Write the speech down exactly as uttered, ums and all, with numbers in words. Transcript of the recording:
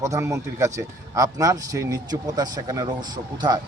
প্রধানমন্ত্রীর কাছে। আপনার সেই নিশ্চুপতার সেখানে রহস্য কোথায়?